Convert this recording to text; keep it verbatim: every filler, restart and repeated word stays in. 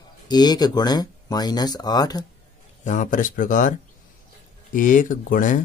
एक गुणे माइनस आठ, यहाँ पर इस प्रकार एक गुणे।